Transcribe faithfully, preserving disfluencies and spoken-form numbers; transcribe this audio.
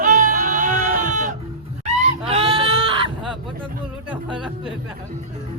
હા, પતંગો લૂંટાવા.